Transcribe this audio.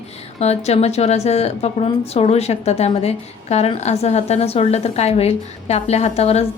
चमचवर असं पकडून सोडू शकता त्यामध्ये, कारण असं हातानं सोडलं तर काय होईल की आपल्या हातावरच.